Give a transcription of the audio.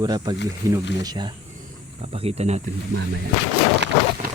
Pag hinog na siya, papakita natin mamaya.